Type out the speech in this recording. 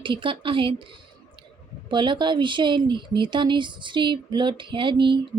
ठिकाण आहेत. पलकाविषयी लिहिताना श्री. ब्लंट यांनी.